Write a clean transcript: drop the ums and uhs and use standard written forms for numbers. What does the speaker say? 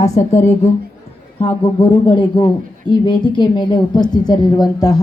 ಶಾಸಕರಿಗೂ ಹಾಗೂ ಗುರುಗಳಿಗೂ, ಈ ವೇದಿಕೆ ಮೇಲೆ ಉಪಸ್ಥಿತರಿರುವಂತಹ.